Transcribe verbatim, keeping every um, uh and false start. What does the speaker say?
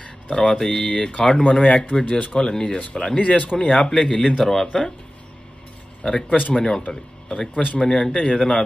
తర్వాత ఈ కార్డు మనమే యాక్టివేట్ చేసుకోవాలి, అన్నీ చేసుకోవాలి. అన్నీ చేసుకుని యాప్లోకి వెళ్ళిన తర్వాత రిక్వెస్ట్ మనీ ఉంటుంది. రిక్వెస్ట్ మనీ అంటే ఏదైనా.